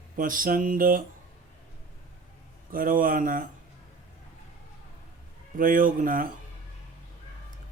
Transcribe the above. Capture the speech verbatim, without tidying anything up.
પસંદ કરવાના પ્રયોગના.